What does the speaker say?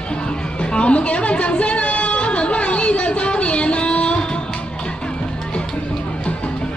好，我们给他们掌声哦，很不容易的周年哦。